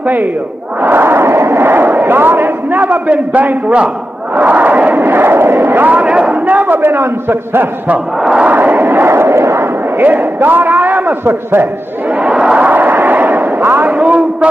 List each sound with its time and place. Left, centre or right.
0.0 s speech: right
8.2 s battle cry: centre
8.5 s crowd: right
9.9 s a man's voice: right
12.1 s a sound: centre
12.6 s artillery fire: right
13.8 s a man's voice: right